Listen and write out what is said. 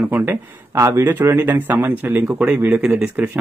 అనుకుంటే ఆ వీడియో చూడండి. దానికి సంబంధించిన లింక్ కూడా ఈ వీడియో కింద డిస్క్రిప్షన్.